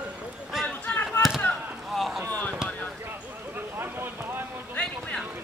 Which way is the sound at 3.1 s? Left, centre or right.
Right.